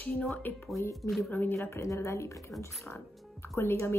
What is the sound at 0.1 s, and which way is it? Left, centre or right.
A woman's voice, centre.